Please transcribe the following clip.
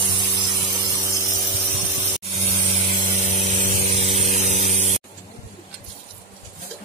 (no speech)